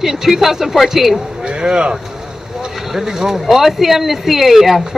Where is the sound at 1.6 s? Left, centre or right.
Right.